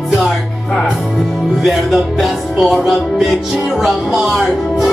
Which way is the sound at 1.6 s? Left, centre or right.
Centre.